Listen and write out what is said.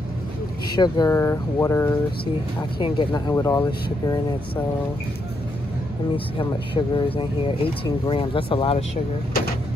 Sugar, water. See, I can't get nothing with all this sugar in it, so let me see how much sugar is in here. 18 grams. That's a lot of sugar.